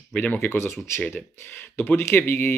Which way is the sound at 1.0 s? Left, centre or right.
Left.